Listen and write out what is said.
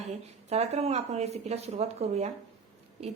आहे. चला तर मग आपण रेसिपीला सुरुवात करूया.